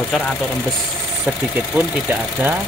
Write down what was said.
Bocor atau rembes sedikit pun tidak ada.